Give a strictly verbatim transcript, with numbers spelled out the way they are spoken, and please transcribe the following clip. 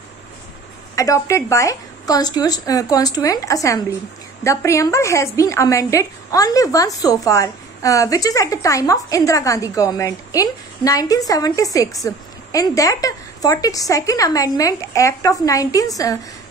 Adopted by Constitu- uh, Constituent Assembly. The preamble has been amended only once so far, uh, which is at the time of Indira Gandhi government in nineteen seventy-six. In that forty-second Amendment Act of nineteen.